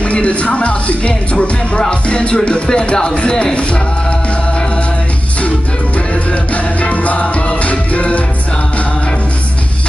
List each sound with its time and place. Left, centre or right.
0.0 s speech: left
6.5 s music: left